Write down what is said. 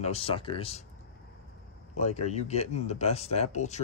Those suckers. Like, are you getting the best apple tree?